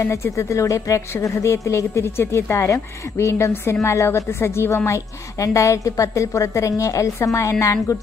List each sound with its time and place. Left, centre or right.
0.0 s a woman's voice: left